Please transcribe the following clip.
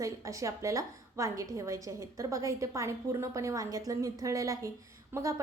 जाईल अशी आपल्याला वांगी ठेवायची आहेत. तर बघा, इथे पाणी पूर्णपणे वांग्यातलं निथळलेलं आहे. मग आपण